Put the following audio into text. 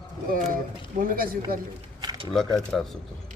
भूमिका स्वीकारली. तुला काय त्रास होतो?